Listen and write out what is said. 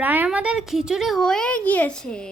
প্রায় আমাদের খিচুড়ি হয়ে গিয়েছে।